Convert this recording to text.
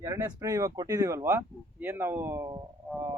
ಎರಡನೇ ಸ್ಪ್ರೇ ಇವಾಗ ಕೊಟ್ಟಿದೀವಲ್ವಾ, ಏನ್ ನಾವು.